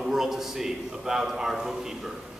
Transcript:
The world to see about our bookkeeper.